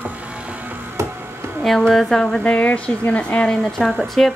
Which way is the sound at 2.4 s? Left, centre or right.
Left.